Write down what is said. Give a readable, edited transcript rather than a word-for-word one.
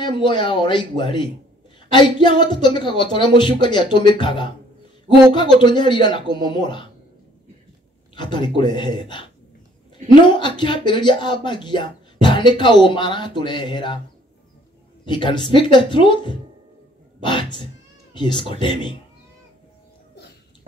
Muoya ũraigua rĩ, aingĩ ao tũtũmĩkaga o ta ũrĩa mũcukani atũmĩkaga gũka gũtũnyarira na kũmomora hatarĩ kũrehe tha. No akĩambĩrĩria ambagia ta nĩ kaũma aratũrehera. He can speak the truth, but he is condemning.